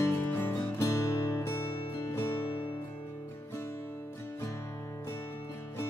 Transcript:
(no speech)